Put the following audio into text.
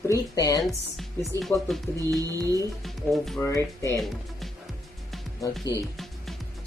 3 tenths is equal to 3 over 10. Okay.